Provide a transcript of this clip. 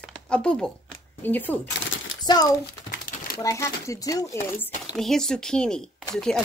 A boo-boo in your food. So what I have to do is, and here's zucchini.